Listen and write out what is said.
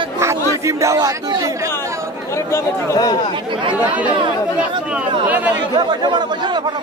আর দুই টিম দাও, আর দুই টিম।